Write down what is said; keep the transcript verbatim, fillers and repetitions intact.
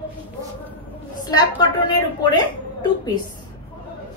Slab কটনের উপরে two piece.